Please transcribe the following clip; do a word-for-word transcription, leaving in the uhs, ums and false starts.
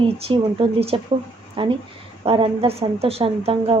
ఇచ్చి ఉంటుంది చెప్పు అని వారందరూ సంతోషంగా.